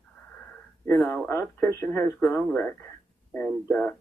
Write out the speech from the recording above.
You know, our petition has grown, Rick, and